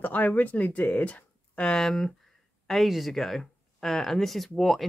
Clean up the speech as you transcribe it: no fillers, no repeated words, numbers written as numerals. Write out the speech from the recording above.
That I originally did ages ago, and this is what